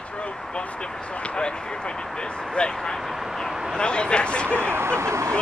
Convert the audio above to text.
Throw a bunch of different songs. Right. I figured if I did this at the same time, And I went like this.